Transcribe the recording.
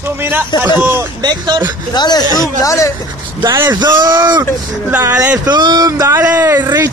Tú mira a lo Vector. Dale zoom, dale. Dale zoom, dale zoom, dale.